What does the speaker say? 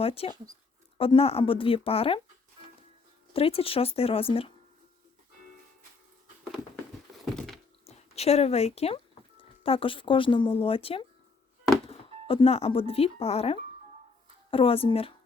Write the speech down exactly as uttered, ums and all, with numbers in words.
Лоті одна або дві пари, тридцять шостий розмір. Черевики також в кожному лоті одна або дві пари, розмір.